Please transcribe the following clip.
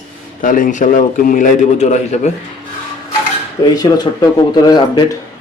তাহলে ইনশাল্লাহ ওকে মিলাই দেবো জোড়া হিসাবে। তো এই ছিল ছোট্ট কবুতরের আপডেট।